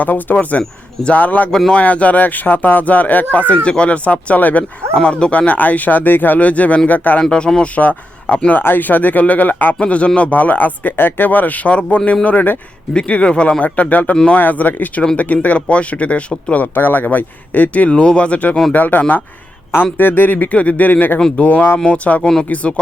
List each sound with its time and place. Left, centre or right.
0.0 s speech: left
1.5 s speech: centre
1.7 s speech: left
3.5 s speech: left
4.9 s speech: left
7.2 s speech: centre
8.5 s speech: left
9.8 s speech: left
12.9 s speech: left
16.7 s speech: left
17.8 s speech: centre; by 21.2 s left
21.2 s speech: centre
21.4 s speech: left